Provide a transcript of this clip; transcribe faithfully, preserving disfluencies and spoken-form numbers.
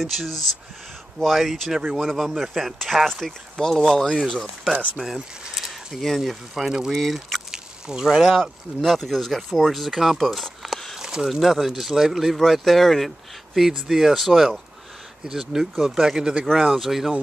Inches wide, each and every one of them. They're fantastic. Walla Walla onions are the best, man. Again, if you find a weed, pulls right out. There's nothing because it's got four inches of compost. So there's nothing. Just leave it, leave it right there, and it feeds the uh, soil. It just goes back into the ground, so you don't.